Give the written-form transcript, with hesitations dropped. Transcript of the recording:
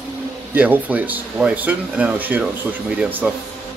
Yeah, hopefully it's live soon, and then I'll share it on social media and stuff.